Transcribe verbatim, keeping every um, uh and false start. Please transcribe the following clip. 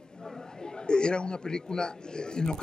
Era una película en lo que